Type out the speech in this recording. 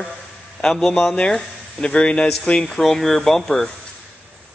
Emblem on there, and a very nice clean chrome rear bumper.